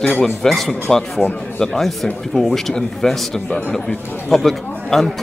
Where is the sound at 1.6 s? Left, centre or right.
Centre.